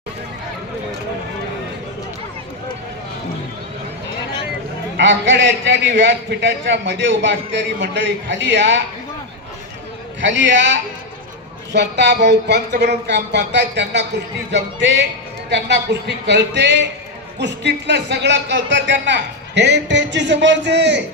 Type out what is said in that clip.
आखाड्याच्या आणि व्यासपीठाच्या मध्ये उभा असणारी मंडळी खाली या, खाली या. स्वतः भाऊ पंच म्हणून काम पाहतायत, त्यांना कुस्ती जमते, त्यांना कुस्ती कळते, कुस्तीतलं सगळं कळतं त्यांना. हे स्टेजची समोरचे.